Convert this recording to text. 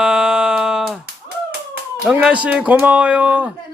영란 씨 고마워요.